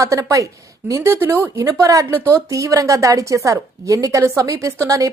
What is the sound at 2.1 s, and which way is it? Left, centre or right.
A woman's voice, right.